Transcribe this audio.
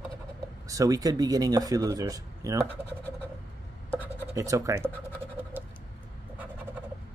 So we could be getting a few losers, you know? It's okay.